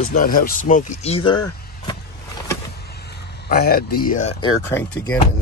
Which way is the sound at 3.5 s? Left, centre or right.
Left.